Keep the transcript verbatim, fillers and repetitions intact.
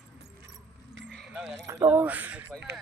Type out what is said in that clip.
Close.